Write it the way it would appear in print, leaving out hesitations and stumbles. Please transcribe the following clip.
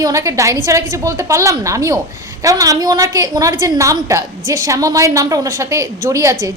ওনাকে ডাইনি ছাড়া কিছু বলতে পারলাম না আমিও, কারণ আমি ওনাকে, ওনার যে নামটা, যে শ্যামা মায়ের নামটা ওনার সাথে জড়িয়ে আছে।